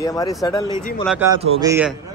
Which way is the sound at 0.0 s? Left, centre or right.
Centre.